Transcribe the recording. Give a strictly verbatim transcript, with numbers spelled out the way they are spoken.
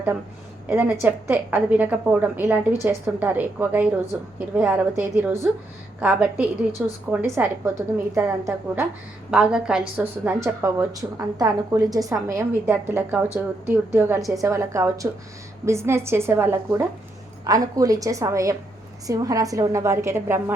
ఏదైనా చెప్తే అది వినకపోవడం ఇలాంటివి చేస్తుంటారు ఎక్కువగా ఈరోజు ఇరవై ఆరవ తేదీ రోజు. కాబట్టి ఇది చూసుకోండి, సరిపోతుంది. మిగతాదంతా కూడా బాగా కలిసి వస్తుందని చెప్పవచ్చు. అంత అనుకూలించే సమయం విద్యార్థులకు కావచ్చు, వృత్తి ఉద్యోగాలు చేసే వాళ్ళకి కావచ్చు, బిజినెస్ చేసే వాళ్ళకు కూడా అనుకూలించే సమయం. సింహరాశిలో ఉన్న వారికి అయితే బ్రహ్మ.